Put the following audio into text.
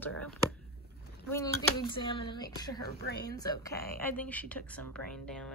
We need to examine and make sure her brain's okay. I think she took some brain damage.